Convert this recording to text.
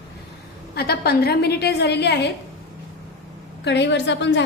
आता 15 मिनिटे झालेली आहेत. कढईवरचं आपण.